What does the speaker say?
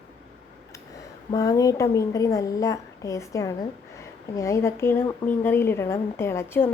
മാങ്ങയിട്ട മീൻകറി നല്ല ടേസ്റ്റാണ്. ഞാൻ ഇതൊക്കെയാണ് മീൻകറിയിലിടണം. തിളച്ച്.